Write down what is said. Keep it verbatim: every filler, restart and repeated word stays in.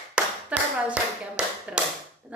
എത്ര പ്രാവശ്യം അടിക്കാൻ പറ്റും അത്ര.